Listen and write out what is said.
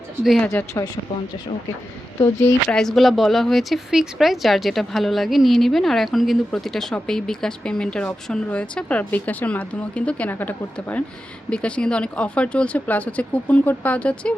2650। ওকে, তো যেই প্রাইসগুলো বলা হয়েছে ফিক্সড প্রাইস, যার যেটা ভালো লাগে নিয়ে নেবেন। আর এখন কিন্তু প্রতিটা শপেই বিকাশ পেমেন্টের অপশন রয়েছে, আপনারা বিকাশের মাধ্যমেও কিন্তু কেনাকাটা করতে পারেন। বিকাশে কিন্তু অনেক অফার চলছে, প্লাস হচ্ছে কুপন কোড পাওয়া যাচ্ছে।